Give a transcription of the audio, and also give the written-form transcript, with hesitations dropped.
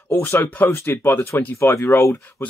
Also posted by the 25-year-old was